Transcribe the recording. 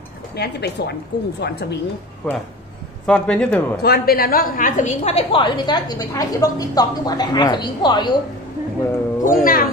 แม่นจะไปสอนกุ้งสอนสวิง พูดน่ะ สอนเป็นอยู่ติบ่ สอนเป็นแล้วเนาะ หาสวิงพอได้พ้ออยู่นี่ ก็สิไปถ่ายคลิปลงติ๊กต็อกอยู่ บ่ได้หาสวิงพ้ออยู่ ทุ่งน้ำ